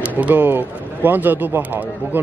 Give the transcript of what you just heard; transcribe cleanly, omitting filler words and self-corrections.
不够光泽度不好，不够。